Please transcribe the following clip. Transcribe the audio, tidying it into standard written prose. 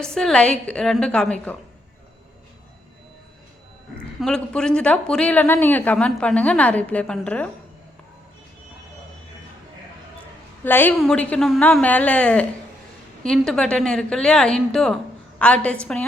Like ரெண்டும் காமிக்கும். உங்களுக்கு புரிஞ்சுதா? புரியலைன்னா நீங்கள் கமெண்ட் பண்ணுங்கள், நான் ரிப்ளை பண்ணுறேன். லைவ் முடிக்கணும்னா மேலே இன்ட்டு பட்டன் இருக்கு இல்லையா, இன்ட்டு அதை டச் பண்ணிங்கன்னா.